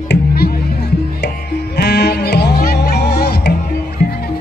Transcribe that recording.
Allah.